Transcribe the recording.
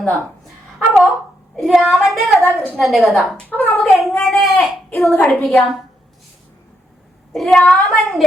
അപ്പോ രാമന്റെ കഥ, കൃഷ്ണന്റെ കഥ. അപ്പൊ നമുക്ക് എങ്ങനെ ഇതൊന്ന് ഘടിപ്പിക്കാം? രാമന്റെ